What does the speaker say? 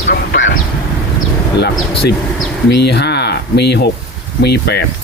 กับ 8 หลัก 10มี 5มี 6มี 8